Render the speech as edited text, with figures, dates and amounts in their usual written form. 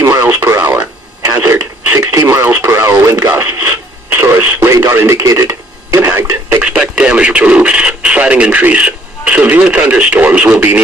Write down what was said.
Miles per hour. Hazard, 60 miles per hour wind gusts. Source, radar indicated. Impact, expect damage to roofs, siding and trees. Severe thunderstorms will be